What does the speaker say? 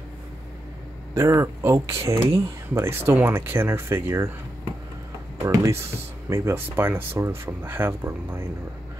They're okay, but I still want a Kenner figure, or at least maybe a Spinosaurus from the Hasbro line, or